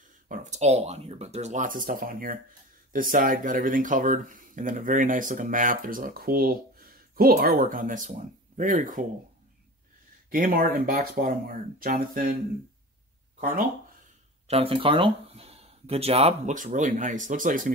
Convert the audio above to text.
I don't know if it's all on here, but there's lots of stuff on here. This side got everything covered, and then a very nice looking map. There's a cool, cool artwork on this one. Very cool. Game art and box bottom art. Jonathan Carnell. Jonathan Carnell. Good job. Looks really nice. Looks like it's going to be